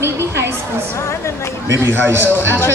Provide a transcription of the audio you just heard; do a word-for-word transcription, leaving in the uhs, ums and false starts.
Maybe high school, sir. Maybe high school. Actually,